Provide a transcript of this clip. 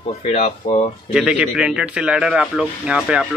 और फिर आपको ये देखिए प्रिंटेड स्लाइडर आप लोग यहाँ पे आप लोग।